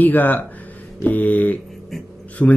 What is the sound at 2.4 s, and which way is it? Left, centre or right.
Speech, left.